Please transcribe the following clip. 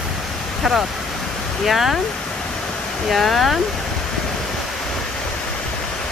Charot. Yan. Yan.